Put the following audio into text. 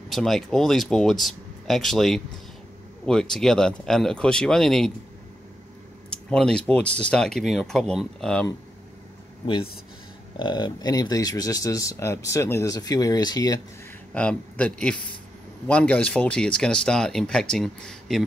to make all these boards actually work together. And of course, you only need one of these boards to start giving you a problem with any of these resistors. Certainly there's a few areas here that if one goes faulty, it's going to start impacting the